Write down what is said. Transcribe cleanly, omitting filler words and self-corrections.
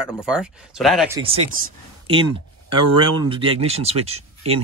Number for it. So that actually sits in around the ignition switch in.